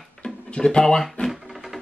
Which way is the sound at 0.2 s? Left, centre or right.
Centre.